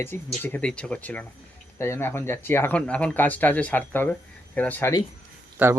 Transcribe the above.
বেশি খেতে ইচ্ছা করছিল না, তাই জন্য এখন যাচ্ছি। এখন এখন কাজটা আছে সারতে হবে, সেটা সারি, তারপর।